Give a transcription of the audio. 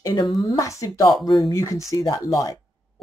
In a massive dark room, you can see that light.